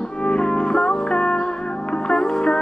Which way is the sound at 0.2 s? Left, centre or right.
Left.